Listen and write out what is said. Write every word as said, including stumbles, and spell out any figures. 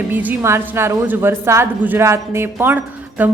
બીજી માર્ચના રોજ વરસાદ ગુજરાતને પણ.